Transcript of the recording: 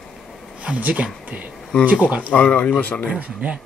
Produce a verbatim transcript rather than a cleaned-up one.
あの事件って、うん、事故があったあ、ありましたね。ありましたよね。